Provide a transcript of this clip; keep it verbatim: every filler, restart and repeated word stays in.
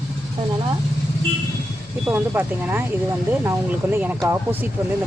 அதனால் இப்போ வந்து பார்த்திங்கன்னா இது வந்து நான் உங்களுக்கு வந்து எனக்கு ஆப்போசிட் வந்து இந்த.